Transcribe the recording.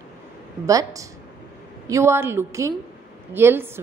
But you are looking elsewhere.